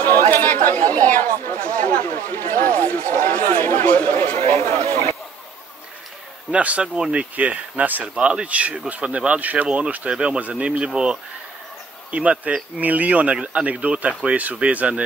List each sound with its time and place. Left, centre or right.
0.0 s chatter: left
1.7 s speech: left
4.8 s speech: right
6.5 s speech: right